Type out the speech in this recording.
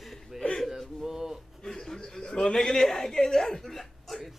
बेशर्मो। सोने के लिए है क्या इधर?